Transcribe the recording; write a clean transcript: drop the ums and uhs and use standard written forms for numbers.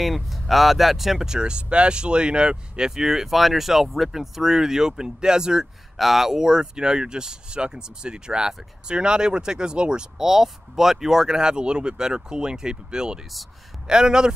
That temperature, especially, you know, if you find yourself ripping through the open desert, or if, you know, you're just stuck in some city traffic. So you're not able to take those lowers off, but you are going to have a little bit better cooling capabilities. And another